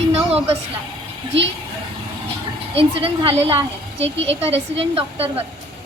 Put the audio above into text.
9 ऑगस्टला जी इन्सिडेंट झालेला आहे, जे की एका रेसिडेंट डॉक्टरवर.